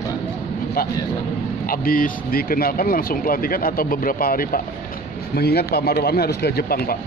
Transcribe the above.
Pak, habis dikenalkan langsung pelantikan atau beberapa hari, Pak? Mengingat Pak Ma'ruf Amin harus ke Jepang, Pak.